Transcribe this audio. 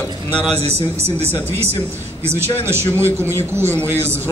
Наразі 78. І, звичайно, що ми комунікуємо із